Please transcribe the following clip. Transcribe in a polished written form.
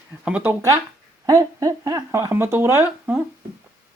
한번 또 울까? 한번 또 울어요? 어?